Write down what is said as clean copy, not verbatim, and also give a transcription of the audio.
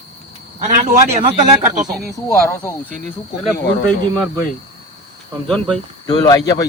અને આ ડોહા ડેમાં કલર કરતો હતો. ઉસીની શું વારો છો? ઉસીની શું કોકની વારો એટલે ભૂલ થઈ છો? ગઈ માર ભાઈ, સમજો ને ભાઈ. જોઈ લો, આઈ ગયા.